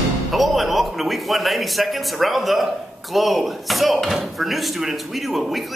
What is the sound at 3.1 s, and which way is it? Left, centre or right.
Speech, centre.